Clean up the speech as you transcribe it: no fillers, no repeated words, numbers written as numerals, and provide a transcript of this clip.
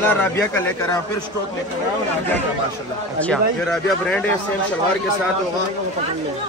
राबिया का लेकर आया, फिर स्टॉक लेकर आया हूँ राबिया का माशाल्लाह। अच्छा, ये राबिया ब्रांड है, सेम शलवार के साथ होगा।